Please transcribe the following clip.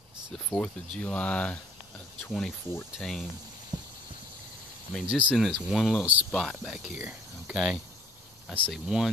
It's the 4th of July of 2014. I mean, just in this one little spot back here, okay? I see 1,